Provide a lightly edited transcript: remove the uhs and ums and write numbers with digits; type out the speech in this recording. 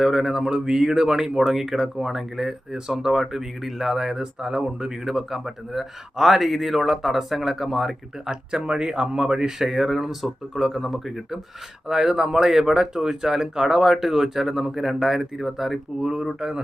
അതേപോലെ തന്നെ നമ്മൾ വീട് പണി മുടങ്ങിക്കിടക്കുവാണെങ്കിൽ, സ്വന്തമായിട്ട് വീടില്ല, അതായത് സ്ഥലമുണ്ട് വീട് വെക്കാൻ പറ്റുന്നില്ല, ആ രീതിയിലുള്ള തടസ്സങ്ങളൊക്കെ മാറിക്കിട്ട് അച്ഛൻ വഴി അമ്മ വഴി ഷെയറുകളും സ്വത്തുക്കളും ഒക്കെ നമുക്ക് കിട്ടും. അതായത് നമ്മൾ എവിടെ ചോദിച്ചാലും കടമായിട്ട് ചോദിച്ചാലും നമുക്ക് 2026 പൂരൂരുട്ട.